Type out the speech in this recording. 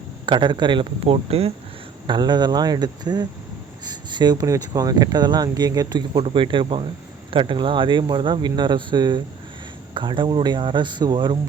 கடற்கரையில் போய் போட்டு நல்லதெல்லாம் எடுத்து சேவ் பண்ணி வச்சுக்குவாங்க. கெட்டதெல்லாம் அங்கேயே எங்கேயாவது தூக்கி போட்டு போயிட்டே இருப்பாங்க. கரெக்டுங்களா? அதே மாதிரி தான் விண்ணரசு, கடவுளுடைய அரசு வரும்.